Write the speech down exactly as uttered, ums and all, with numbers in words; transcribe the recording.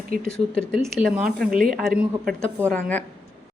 கணக்கீட்டு சூத்திரத்தில் சில மாற்றங்களை அறிமுகப்படுத்த போகிறாங்க.